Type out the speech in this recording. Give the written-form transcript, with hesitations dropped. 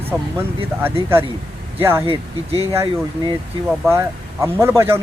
संबंधित अधिकारी जे आहेत की जे ह्या योजनेची बाबा अंमलबजावणी.